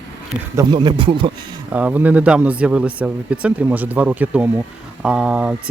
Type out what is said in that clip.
Давно не було. Вони недавно з'явилися в Епіцентрі, може, 2 роки тому. А ці